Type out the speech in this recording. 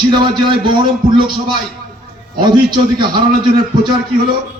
মুর্শিদাবাদ জেলায় বহরমপুর লোকসভায় অধীর চৌধুরীকে হারানোর জন্য প্রচার কি হলো?